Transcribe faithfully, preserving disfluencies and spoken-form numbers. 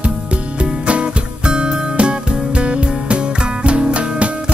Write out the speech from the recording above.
(no speech)